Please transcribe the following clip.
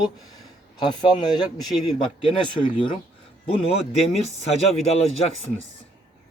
Hafife alınacak bir şey değil. Bak gene söylüyorum. Bunu demir saca vidalayacaksınız.